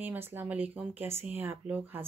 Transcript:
अस्सलाम वालेकुम, कैसे हैं आप लोग? हाज़िर।